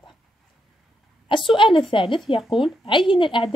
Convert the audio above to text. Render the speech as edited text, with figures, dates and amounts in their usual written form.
السؤال الثالث يقول: عين الأعداد.